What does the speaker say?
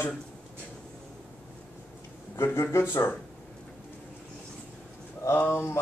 Good, good, good, sir.